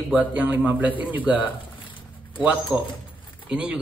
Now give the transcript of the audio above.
Buat yang 15 in juga kuat kok. Ini juga.